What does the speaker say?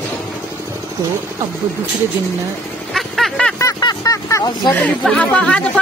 तो अब दूसरे दिन।